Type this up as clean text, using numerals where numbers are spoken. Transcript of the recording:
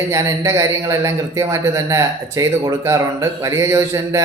ഞാൻ എന്റെ കാര്യങ്ങളെല്ലാം കൃത്യമായിട്ട് തന്നെ ചെയ്ത് കൊടുക്കാറുണ്ട്. വലിയ ജ്യോതിഷന്റെ.